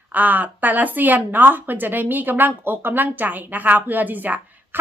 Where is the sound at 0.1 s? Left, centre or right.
Right.